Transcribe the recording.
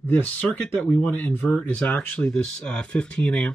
The circuit that we want to invert is actually this 15 amp